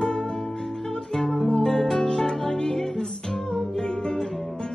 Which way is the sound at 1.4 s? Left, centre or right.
Centre.